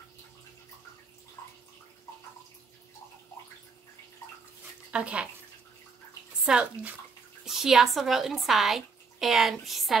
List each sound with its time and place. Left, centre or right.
4.9 s a child's voice: centre
6.4 s a child's voice: centre
7.4 s speech: centre